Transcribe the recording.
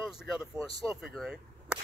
Toes together for a slow figure eight.